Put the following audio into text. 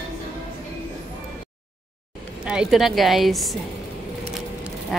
Ito na guys.